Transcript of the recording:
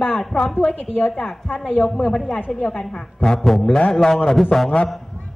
บาท พร้อมถ้วยเกียรติยศจากท่านนายกเมืองพัทยาเช่นเดียวกันค่ะ ครับผมและรองอันดับที่ 2 ครับ